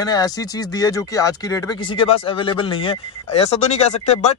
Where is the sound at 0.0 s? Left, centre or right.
Centre.